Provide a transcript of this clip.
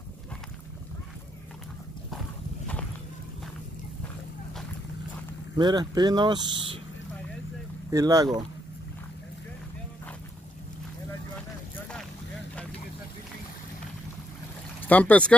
Miren, pinos y lago. Están pescando.